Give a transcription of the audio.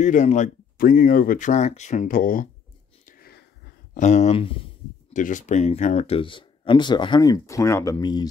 Zyuden, like, bringing over tracks from tour. They're just bringing characters. And also, I haven't even pointed out the Miis.